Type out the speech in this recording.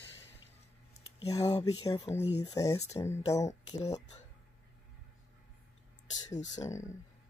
Y'all be careful when you fasting. Don't get up too soon.